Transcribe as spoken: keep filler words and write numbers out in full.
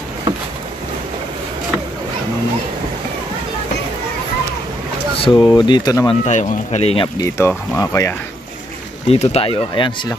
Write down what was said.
So dito naman tayo mga kalingap dito mga kuya. Dito tayo, ayan sila.